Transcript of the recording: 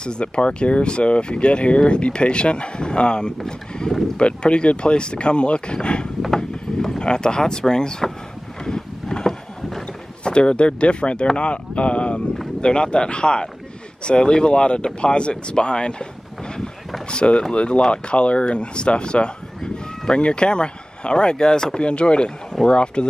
That park here, so if you get here, be patient. But pretty good place to come look at the hot springs. They're different. They're not that hot, so they leave a lot of deposits behind. So a lot of color and stuff. So bring your camera. All right, guys, hope you enjoyed it. We're off to the